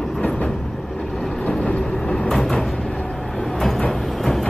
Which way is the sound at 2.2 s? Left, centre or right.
Centre.